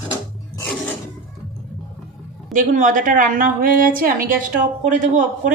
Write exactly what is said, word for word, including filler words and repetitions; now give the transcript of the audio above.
দেখুন ময়দাটা রান্না হয়ে গেছে। আমি গ্যাসটা অফ করে দেবো। অফ করে।